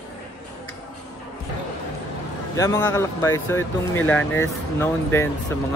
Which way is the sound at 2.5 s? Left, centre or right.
Centre.